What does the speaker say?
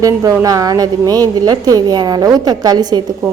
ப்ரௌனாக ஆனதுமே இதில் தேவையான அளவு தக்காளி சேர்த்துக்கோங்க.